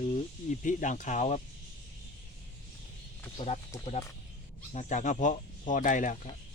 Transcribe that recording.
หรืออีพิด่างขาวครับ กบประดับกบประดับ หลังจากเพาะพอได้แล้วก็